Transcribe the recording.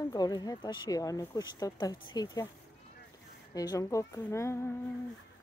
Nkaus li thiab tab sis nws kuj tsis tau tawg txhij thiab. Es zoo nkauj kawg na.